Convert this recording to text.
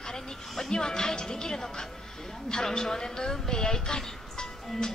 金に鬼は退治できるのか。太郎少年の運命やいかに。